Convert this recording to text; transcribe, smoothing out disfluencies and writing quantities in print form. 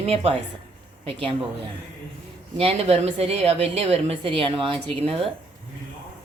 സേമിയ പായസം വയ്ക്കാൻ പോവുകയാണ്. ഞാനിന്ന് വെർമിസരി, വലിയ വെർമിസരിയാണ് വാങ്ങിച്ചിരിക്കുന്നത്.